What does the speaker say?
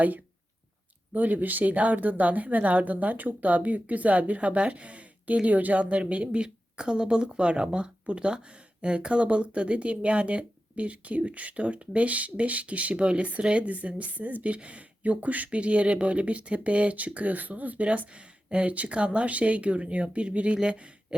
Böyle bir şeyin ardından, hemen ardından çok daha büyük güzel bir haber geliyor canlarım benim. Bir kalabalık var ama burada. Kalabalık da dediğim yani 1, 2, 3, 4, 5, 5 kişi böyle sıraya dizilmişsiniz. Bir yokuş bir yere, böyle bir tepeye çıkıyorsunuz. Biraz çıkanlar şey görünüyor. Birbiriyle.